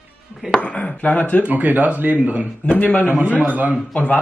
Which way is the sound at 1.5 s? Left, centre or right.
Right.